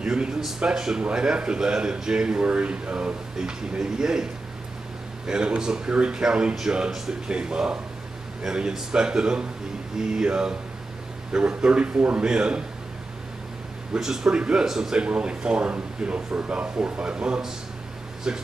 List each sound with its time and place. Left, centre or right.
0.0 s speech: right
3.3 s a man's voice: centre
13.9 s a man's voice: centre